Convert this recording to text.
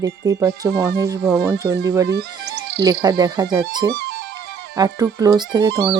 দেখতেই পাচ্ছ মহেশ ভবন চণ্ডীবাড়ি লেখা দেখা যাচ্ছে। আর একটু ক্লোজ থেকে তোমাদের।